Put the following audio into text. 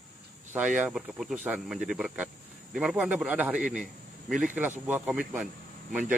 Saya berkeputusan menjadi berkat. Dimanapun Anda berada hari ini, milikilah sebuah komitmen menjadi.